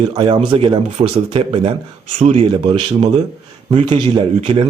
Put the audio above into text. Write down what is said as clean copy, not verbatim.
Ayağımıza gelen bu fırsatı tepmeden Suriye ile barışılmalı, mülteciler ülkelerine